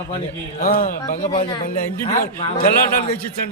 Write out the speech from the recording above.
బంగపాలి పల్లె ఇంటింటికి తెల్లారటానికి తెచ్చిచ్చండి.